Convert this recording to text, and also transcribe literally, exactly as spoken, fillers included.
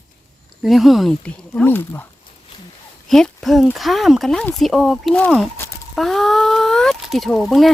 อยู่ในห้องนี่ติบ่มีอีกบ่ เฮ็ดเพิงข้ามกำลังสิออกพี่น้องป๊าดติโถเบิ่งแน่